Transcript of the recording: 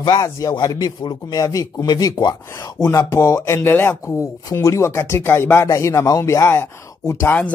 Mavazi ya uharibifu ulikuwa umevikwa. Unapoendelea kufunguliwa katika ibada hii na maombi haya, utaanza.